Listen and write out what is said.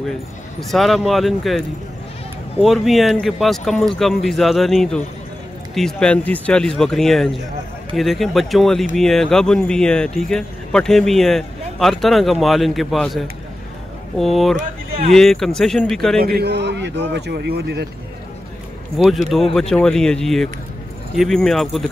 ये सारा माल इनका है जी। और भी हैं इनके पास, कम से कम भी ज़्यादा नहीं तो 30, 35, 40 बकरियां हैं जी। ये देखें, बच्चों वाली भी हैं, गाभन भी हैं, ठीक है, पठे भी हैं, हर तरह का माल इनके पास है। और ये कंसेशन भी करेंगे। ये दो बच्चों वाली वो नहीं रहती है। वो जो दो बच्चों वाली है जी एक, ये भी मैं आपको।